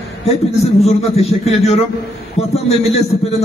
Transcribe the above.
Hepinizin huzurunda teşekkür ediyorum. Vatan ve millet siperinin